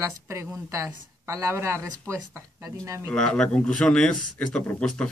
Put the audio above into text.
Las preguntas, palabra, respuesta, la dinámica. La conclusión es, esta propuesta.